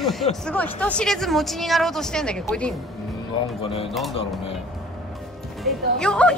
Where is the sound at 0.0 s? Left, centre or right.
Centre.